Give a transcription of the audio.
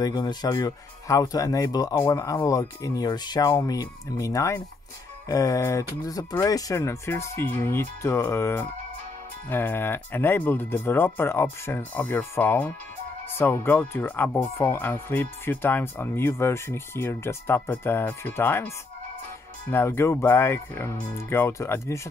I'm gonna show you how to enable OEM Unlock in your Xiaomi Mi 9. To this operation, firstly you need to enable the developer options of your phone. So go to your Apple phone and click few times on new version here, just tap it a few times. Now go back and go to